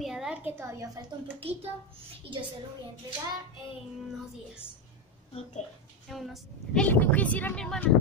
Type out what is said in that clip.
Voy a dar, que todavía falta un poquito, y yo se los voy a entregar en unos días. Ok. En unos... Ay, le tengo que decir a mi hermana.